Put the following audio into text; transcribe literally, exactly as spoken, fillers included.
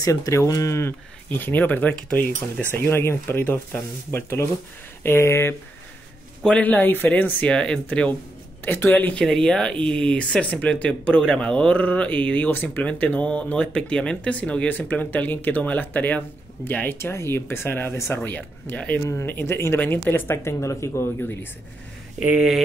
Entre un ingeniero, perdón, es que estoy con el desayuno aquí, mis perritos están vueltos locos. Eh, ¿Cuál es la diferencia entre estudiar la ingeniería y ser simplemente programador? Y digo simplemente no, no despectivamente, sino que es simplemente alguien que toma las tareas ya hechas y empezar a desarrollar, ¿ya? En, independiente del stack tecnológico que utilice. Eh,